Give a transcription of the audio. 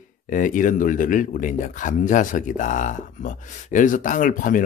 이런 돌들을 우리 이제 감자석이다. 뭐 예를 들어서 땅을 파면.